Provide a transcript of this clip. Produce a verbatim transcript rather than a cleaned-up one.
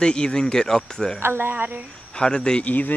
They even get up there? A ladder. How did they even